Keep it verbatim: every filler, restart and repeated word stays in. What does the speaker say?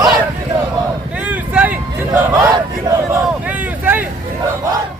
T U C I. T U C I.